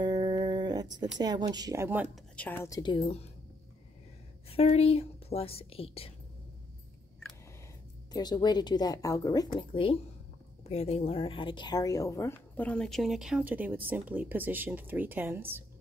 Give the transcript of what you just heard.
Let's say I want a child to do 30 plus 8. There's a way to do that algorithmically where they learn how to carry over, but on the junior counter they would simply position 3 tens.